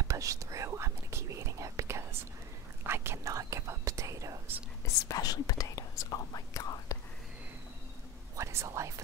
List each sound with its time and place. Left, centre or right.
0.1 s whispering: right
2.8 s speech: right
4.8 s speech: left
8.4 s speech: right